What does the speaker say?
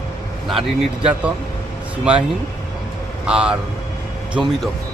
নারী নির্যাতন সীমাহীন আর জমি দখল।